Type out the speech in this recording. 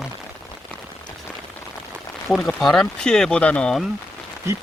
보니까 바람 피해보다는 비